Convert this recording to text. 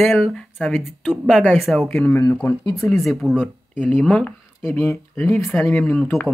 Sèl, sa vle di tout bagay sa yo ke nou menm nou konn itilize pou lòt eleman, ebyen, liv sa li menm li moutre w kòman.